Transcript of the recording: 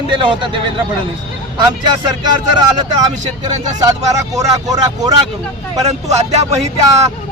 दिलं होतं देवेंद्र फडणवीस, आमच्या सरकार जर आलं तर आम्ही शेतकऱ्यांचा सातबारा कोरा कोरा कोरा करू, परंतु अद्यापही त्या